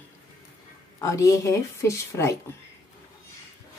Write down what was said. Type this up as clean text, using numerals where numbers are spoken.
और ये है फिश फ्राई।